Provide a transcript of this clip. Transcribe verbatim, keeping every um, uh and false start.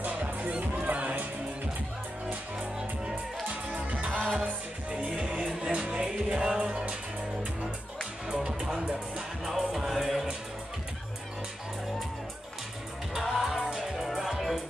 Thought I couldn't find. I said day in and day out for the one that I know mine. I played around with.